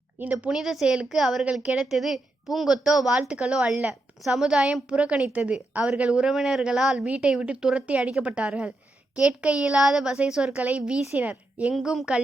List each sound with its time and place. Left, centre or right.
0.2 s a woman's voice: right
0.5 s a woman's voice: centre
10.6 s a woman's voice: centre
11.7 s speech: centre